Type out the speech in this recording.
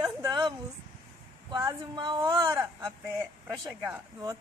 Andamos quase uma hora a pé para chegar no hotel.